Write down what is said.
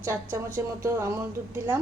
4 চামচের মতো আমুল দুধ দিলাম।